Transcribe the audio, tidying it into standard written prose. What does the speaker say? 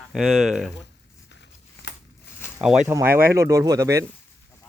เออ เอาไว้ทำไมไว้ให้รถโดนหัวตะเบน